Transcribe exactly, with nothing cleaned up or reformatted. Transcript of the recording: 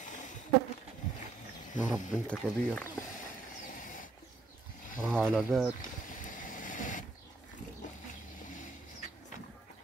يا رب انت كبير، راعي العباد.